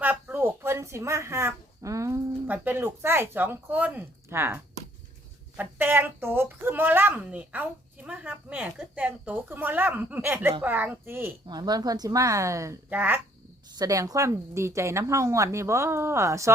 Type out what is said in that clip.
ว่าลูกเพิ่นสิมาหับ อืม เพิ่นเป็นลูกชายสองคน ค่ะ เพิ่นแต่งโตวคือหมอลำนี่ เอ้าสิมาหับแม่คือแต่งโตวคือหมอลำ แม่เลยวางสิ หมายเบิ่งเพิ่นสิมา จาก แสดงความดีใจน้ำเฮางวดนี้บ่